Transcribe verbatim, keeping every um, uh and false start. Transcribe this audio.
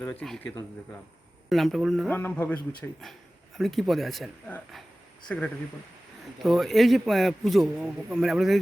হচ্ছে জিকে তন্ত্র ক্লাব। নামটা বলুন দাদা। আমার নাম ভবেশ গুছাই। আপনি কী পদে আছেন? সেক্রেটারি পদ। তো এই যে আহ, পুজো, মানে আপনাদের।